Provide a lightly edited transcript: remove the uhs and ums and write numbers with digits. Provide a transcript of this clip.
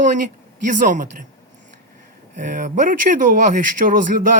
П'єзометри. Беручи до уваги, що розглядають.